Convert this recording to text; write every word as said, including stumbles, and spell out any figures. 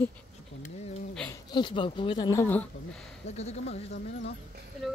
Chỉ bảo cô ta nó mà. Lấy cái cái mà cái tao nó.